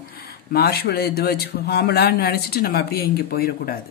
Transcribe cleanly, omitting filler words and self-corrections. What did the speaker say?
Marshmallow இது வச்சு ஃபார்முலான்னு நினச்சிட்டு நம்ம அப்படியே இங்கே போயிடக்கூடாது.